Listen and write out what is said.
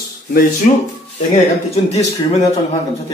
Nei chu enge kan ti chun discriminant atang khan kan hre.